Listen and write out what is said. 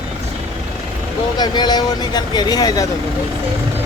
બહુ કઈ મેળ આવ્યો નહીં, કારણ કે રિહાઈ જતો હતો.